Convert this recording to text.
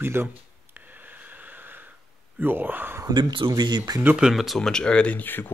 Spiele. Ja, nimmt irgendwie Pinüppel mit so Mensch ärger dich nicht Figuren.